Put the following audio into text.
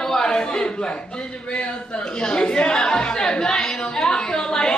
Water. Black. Ginger ale something. Yeah. You said black. I feel like.